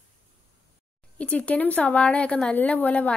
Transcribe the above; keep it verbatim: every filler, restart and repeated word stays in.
ഈ ചിക്കനും സവാളയൊക്കെ നല്ലപോലെ